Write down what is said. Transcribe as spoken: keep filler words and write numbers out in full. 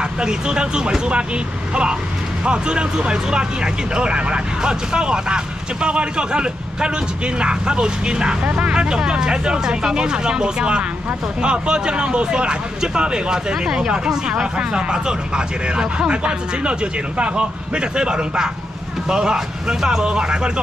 等于煮汤煮糜煮肉羹，好不好？好，煮汤煮糜煮肉羹来紧就好来，我来。好，一包偌大？一包我你讲较较嫩一斤啦，较无一斤啦。啊，重点是这拢清白保证拢无沙，哦，保证拢无沙来。这包卖偌济？他可能有空才会上来。三百做两百一个啦。来，我一千六招一两百块，欲食这无两百，无吼，两百无吼，来我你讲。